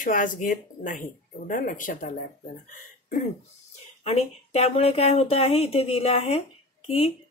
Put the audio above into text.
श्वास घेत नाही, एवढं लक्षात आलं आपल्याला. आणि त्यामुळे काय होतं आहे, इथे दिलं आहे की.